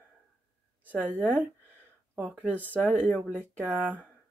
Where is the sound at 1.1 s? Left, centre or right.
Right.